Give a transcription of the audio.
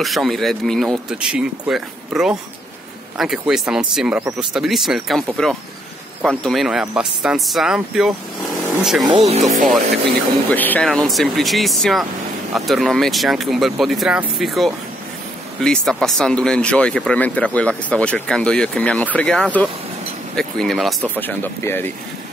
Xiaomi Redmi Note 5 Pro, anche questa non sembra proprio stabilissima, il campo però quantomeno è abbastanza ampio, luce molto forte, quindi comunque scena non semplicissima. Attorno a me c'è anche un bel po' di traffico, lì sta passando un Enjoy che probabilmente era quella che stavo cercando io e che mi hanno fregato, e quindi me la sto facendo a piedi.